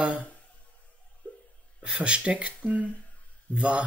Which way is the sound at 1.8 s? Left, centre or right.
Right.